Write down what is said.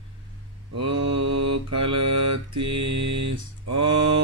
Oh, color things. Oh.